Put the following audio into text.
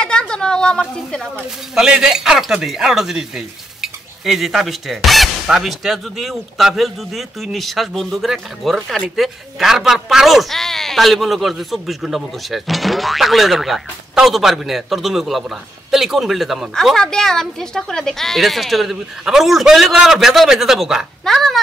দেন যেন ও আমার চিনতে না পারে। তাহলে এই যে আরেকটা দেই, আরেকটা জিনিস দেই, এই যে তাবিজটা, তাবিজটা যদি উক্তা ফেল যদি তুই নিঃশ্বাস বন্ধ করে ঘরের কানিতে কারবার পারস, তাহলে মনে কর যে 24 ঘন্টার মতো শেষ, পাগল হয়ে যাবো গা। তাও তো পারবি না, তোর তুমি গোলাবো না। তাহলে কোন ফিল্ডে যাবো আমি? আচ্ছা দেন, আমি চেষ্টা করে দেখি। এটা চেষ্টা করে দিবি, আবার উল্টো হইলে আবার ভেজাল বেঁধে যাবো গা। না না না।